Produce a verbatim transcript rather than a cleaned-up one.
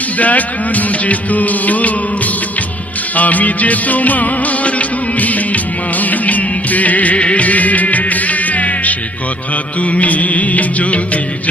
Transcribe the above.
দেখানো যেত, আমি যে তোমার তুমি মানতে, সে কথা তুমি যদি।